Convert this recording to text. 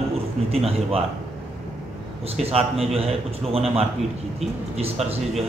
उर्फ नितिन अहिरवार, उसके साथ में जो है कुछ लोगों ने मारपीट की थी, जिस पर से जो है।